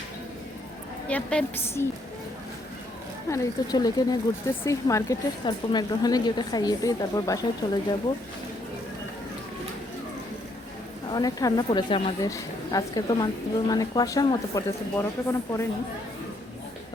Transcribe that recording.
Ja, Pepsi. আর এই তো ছেলেকে নিয়ে ঘুরতেছি মার্কেটে, তারপর ম্যাকডোনাল্ডে গিয়ে ওকে খাইয়ে পেয়ে তারপর বাসায় চলে যাব। অনেক ঠান্ডা পড়েছে আমাদের আজকে, তো মাত্র মানে কুয়াশার মতো পড়তেছে, বরফে কোনো পড়েনি।